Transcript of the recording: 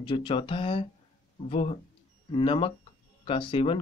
जो चौथा है वो नमक का सेवन।